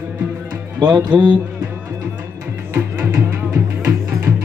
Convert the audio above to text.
बहुत खूब।